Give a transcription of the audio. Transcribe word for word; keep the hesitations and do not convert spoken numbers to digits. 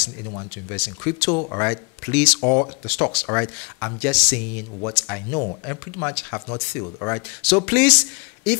Anyone to invest in crypto, all right, please, or the stocks, all right. I'm just saying what I know and pretty much have not failed, all right. So please, if